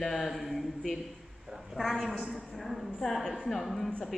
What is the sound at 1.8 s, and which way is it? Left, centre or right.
A man's voice, centre.